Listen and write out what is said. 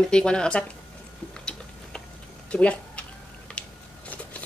Ti ko na absat. Sibuyas.